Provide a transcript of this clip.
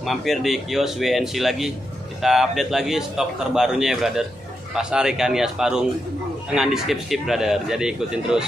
Mampir di kios WNC lagi. Kita update lagi stok terbarunya ya brother. Pasar ikan hias Parung. Jangan di skip-skip brother. Jadi ikutin terus.